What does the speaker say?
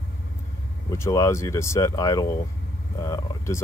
which allows you to set idle